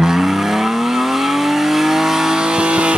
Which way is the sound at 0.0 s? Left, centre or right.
Centre.